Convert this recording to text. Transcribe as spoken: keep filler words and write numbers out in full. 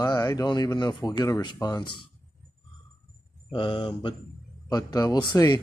I don't even know if we'll get a response. Um, but but uh, we'll see.